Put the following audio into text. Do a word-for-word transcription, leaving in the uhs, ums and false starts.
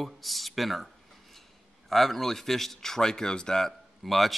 Spinner. I haven't really fished Tricos that much.